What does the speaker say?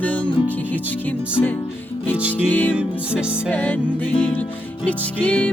Ki hiç kimse, hiç kimse sen değil, hiç kimse.